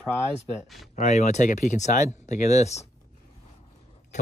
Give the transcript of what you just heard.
Prize, but all right, you want to take a peek inside? Look at this.